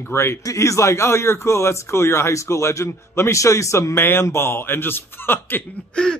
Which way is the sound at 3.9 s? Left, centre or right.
Left.